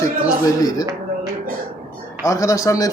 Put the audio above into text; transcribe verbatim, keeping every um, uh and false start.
Çektiğiniz belliydi. Arkadaşların.